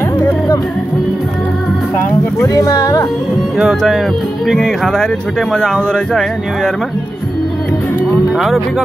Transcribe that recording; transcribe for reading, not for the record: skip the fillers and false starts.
एकदम पुरीमा आएर यो चाहिँ पिकनिक खाँदाखेरि छुट्टै मजा आउँदो रहेछ हैन न्यु इयरमा। हाम्रो विकल्प।